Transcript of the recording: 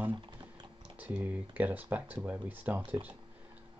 1 to get us back to where we started.